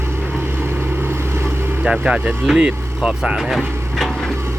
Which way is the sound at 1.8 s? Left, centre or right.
Centre.